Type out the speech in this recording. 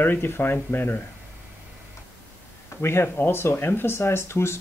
Very defined manner. We have also emphasized two